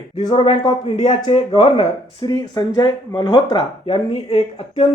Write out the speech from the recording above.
Reserve bank of इंडियाचे governor Shri Sanjay Malhotra यांनी एक अत्यंत